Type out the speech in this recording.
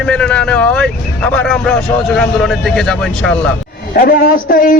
মেনে না নেওয়া হয়, আবার আমরা অসহযোগ আন্দোলনের দিকে যাবো ইনশাআল্লাহ। এবং অস্থায়ী।